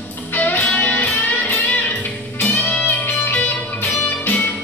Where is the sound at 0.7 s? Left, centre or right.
Left.